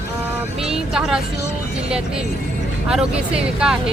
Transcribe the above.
मी धाराशिव जिल्ह्यातील आरोग्य सेविका आहे.